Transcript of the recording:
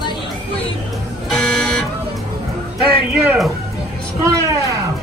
Hey, you! Scram!